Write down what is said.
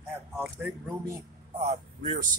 Have a big roomy rear seat.